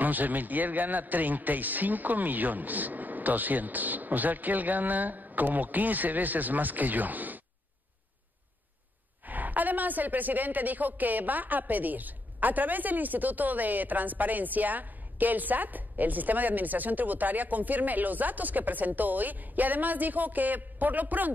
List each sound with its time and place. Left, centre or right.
0.0 s a woman's voice: right
9.2 s a woman's voice: right